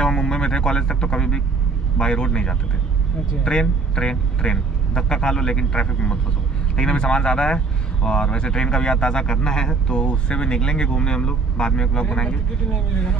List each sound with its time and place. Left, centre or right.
0.0 s speech: left